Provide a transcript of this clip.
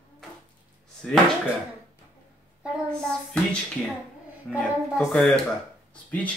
Свечка. Карандаш. Спички. Нет, Карандаш. Только это. Спички.